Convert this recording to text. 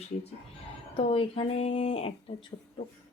বসিয়েছি। তো এখানে একটা ছোট্ট।